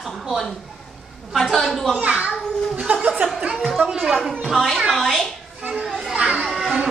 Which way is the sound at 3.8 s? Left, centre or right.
Centre.